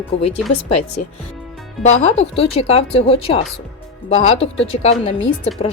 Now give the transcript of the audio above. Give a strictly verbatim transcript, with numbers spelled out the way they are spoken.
Цілковитій безпеці. Багато хто чекав цього часу. Багато хто чекав на місце.